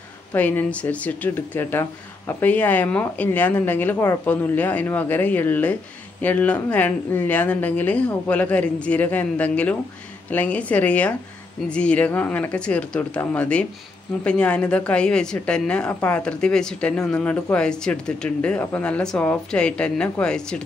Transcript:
അപ്പം അതിനനുസരിച്ചിട്ട് എടുക്കുക കേട്ടോ. അപ്പോൾ ഈ അയമോ ഇല്ലയെന്നുണ്ടെങ്കിൽ കുഴപ്പമൊന്നുമില്ല. അതിന് പകരം എള്ളും ഇല്ലയെന്നുണ്ടെങ്കിൽ അതുപോലെ കരിഞ്ചീരകം എന്തെങ്കിലും, അല്ലെങ്കിൽ ചെറിയ ജീരകം അങ്ങനെയൊക്കെ ചേർത്ത് കൊടുത്താൽ മതി. അപ്പം ഞാനിത് കൈ വെച്ചിട്ട് തന്നെ ആ പാത്രത്തിൽ വെച്ചിട്ട് തന്നെ ഒന്നിങ്ങോട്ട് കുഴച്ചെടുത്തിട്ടുണ്ട്. അപ്പോൾ നല്ല സോഫ്റ്റായിട്ട് തന്നെ കുഴച്ചെടുത്ത്.